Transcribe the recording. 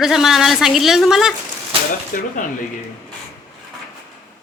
सामान आणायला सांगितलं ना तुम्हाला? जरा तेवढंच आणलंय की.